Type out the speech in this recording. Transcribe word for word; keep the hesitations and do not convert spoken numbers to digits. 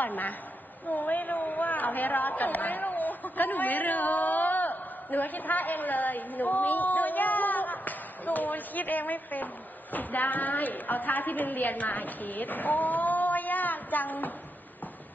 ก่อนมา หนูไม่รู้อ่ะ เอาให้รอดก่อน หนูไม่รู้ ก็หนูไม่รู้ หนูก็คิดท่าเองเลย หนูไม่รู้ ยากอะหนูคิดเองไม่เป็น คิดได้ เอาท่าที่เรียนมาคิด โอ้ยากจัง